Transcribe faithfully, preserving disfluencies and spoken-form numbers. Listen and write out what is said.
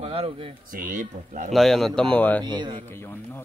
Sí, pues claro. No, yo no tomo, va. Que yo no.